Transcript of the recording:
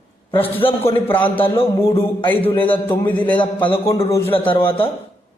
ప్రస్తుతం కొన్ని ప్రాంతాల్లో 3, 5 లేదా 9 లేదా 11 రోజుల తర్వాత.